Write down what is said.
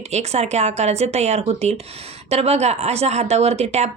एकसारख्या आकाराचे तयार होतील. तर बघा, अशा हातावरती टॅप.